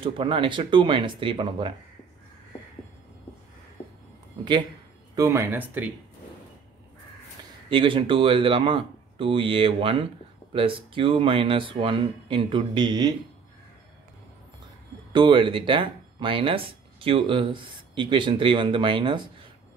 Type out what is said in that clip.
Two பண்ணால் next two minus three பண்ண போகிறேன். Okay, 2 minus 3 equation 2 எழுதலாமா? 2a1 plus q minus 1 into d, 2 எழுதிட்டேன், minus q, equation 3 வந்து minus.